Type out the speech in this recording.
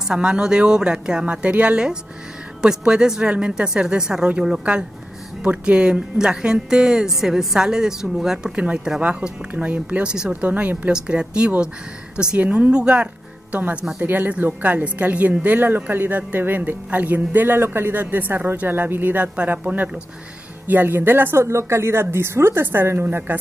A mano de obra que a materiales, pues puedes realmente hacer desarrollo local, porque la gente se sale de su lugar porque no hay trabajos, porque no hay empleos y sobre todo no hay empleos creativos. Entonces, si en un lugar tomas materiales locales que alguien de la localidad te vende, alguien de la localidad desarrolla la habilidad para ponerlos y alguien de la localidad disfruta estar en una casa.